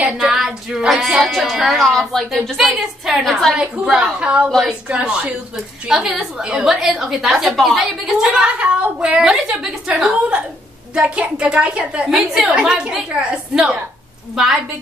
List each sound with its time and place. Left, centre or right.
0.0 s child singing: centre
3.5 s a woman's voice: centre
12.2 s child singing: centre
12.5 s a woman's voice: centre